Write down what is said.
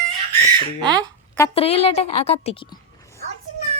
കത്രികയില്ലേട്ടെ, ആ കത്തിക്ക്.